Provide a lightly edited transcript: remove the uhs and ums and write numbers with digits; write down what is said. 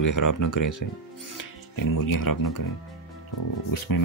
ख़राब ना करें इसे, यानी मुर्गियाँ ख़राब ना करें। तो उसमें।